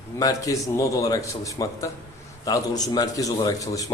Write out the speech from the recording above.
Merkez node olarak çalışmakta. Daha doğrusu merkez olarak çalışmakta.